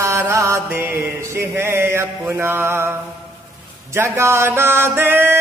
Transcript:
प्यारा देश है अपना, जगाना दे।